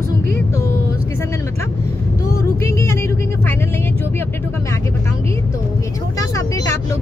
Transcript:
घुसूंगी, तो किशनगंज मतलब, तो रुकेंगे या नहीं रुकेंगे फाइनल नहीं है, जो भी अपडेट होगा मैं आगे बताऊंगी। तो ये छोटा सा अपडेट आप लोग।